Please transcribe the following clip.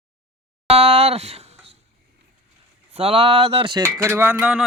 चला तर शेतकरी बांधवांनो.